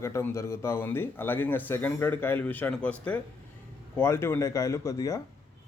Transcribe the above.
జరుగుతూ ఉంది. అలాగే ఇంకా సెకండ్ గ్రేడ్ కాయల విషయానికి వస్తే క్వాలిటీ ఉండే కాయలు కొద్దిగా.